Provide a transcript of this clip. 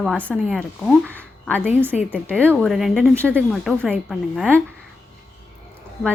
வாசனையாக இருக்கும். அதையும் சேர்த்துட்டு ஒரு 2 நிமிஷத்துக்கு மட்டும் ஃப்ரை பண்ணுங்கள்.